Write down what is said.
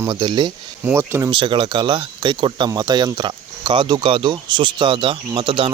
ಗ್ರಾಮದಲ್ಲಿ 30 ನಿಮಿಷಗಳ ಕಾಲ ಕೈಕೊಟ್ಟ ಮತಯಂತ್ರ. ಕಾದು ಕಾದು ಸುಸ್ತಾದ ಮತದಾನ.